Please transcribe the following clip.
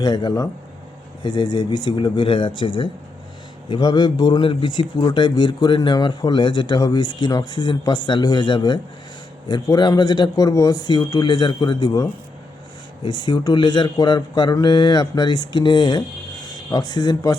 হয়ে গেল। এই যে যে বিচিগুলো বের হয়ে যাচ্ছে, যে এভাবে ব্রণের বিচি পুরোটাই বের করে নেওয়ার ফলে যেটা হবে, skin oxygen pass চালু হয়ে যাবে। এরপরে আমরা যেটা করব, CO2 laser করে দিব। এই CO2 laser করার কারণে আপনার স্কিনে অক্সিজেন পাস।